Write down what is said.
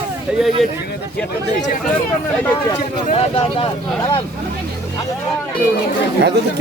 এই চেয়ারটা দে। এই যে চেয়ার। দাঁড়ান, দাঁড়ান, দাঁড়ান।